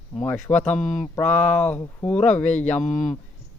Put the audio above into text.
अश्वत्थं प्राहुरव्ययम्।